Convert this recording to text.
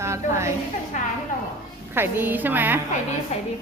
ชาไทย ที่เป็นชาที่เรา ขายดีใช่ไหม ขายดีขายดี